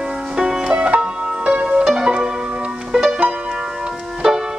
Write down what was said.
(no speech)